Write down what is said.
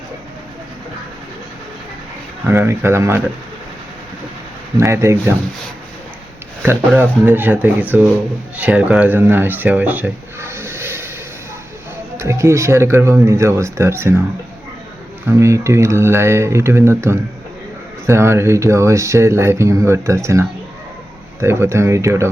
আগামীকাল আমার math exam, তারপরে আপনাদের সাথে কিছু শেয়ার করার জন্য আসছি অবশ্যই। তো কী শেয়ার করবো আমি নিজে বুঝতে পারছি না। আমি ইউটিউবে নতুন, তাই আমার ভিডিও অবশ্যই লাইভিং আমি করতে পারছি না, তাই প্রথমে ভিডিওটা।